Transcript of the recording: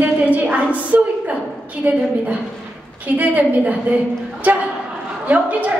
기대되지 않소이까? 기대됩니다. 기대됩니다. 네. 자, 연기철.